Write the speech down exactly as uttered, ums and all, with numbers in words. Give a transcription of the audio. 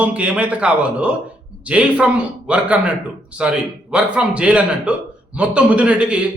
హోమ్కి ఏమైతే కావాలో jail from work అన్నట్టు, sorry, work from jail అన్నట్టు మొత్తం మిథున్ రెడ్డికి.